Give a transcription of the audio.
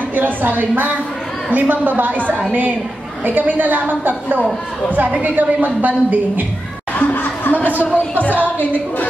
Tira sa lima, limang babae sa amin. Eh kami na lamang tatlo. Sabi ko kami magbanding. Mga sumong pa sa akin.